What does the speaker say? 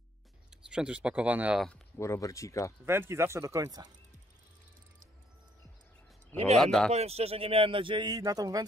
Sprzęt już spakowany, a u Robercika. Wędki zawsze do końca. Nie miałem, no powiem szczerze, nie miałem nadziei na tą wędkę.